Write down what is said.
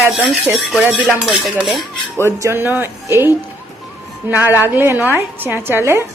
একদম শেষ করে দিলাম বলতে গেলে। ওর জন্য এই না রাখলে নয়, চেঁচালে।